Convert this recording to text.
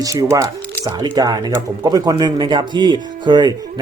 ชื่อว่าสาลิกานะครับผมก็เป็นคนหนึ่งนะครับที่เคย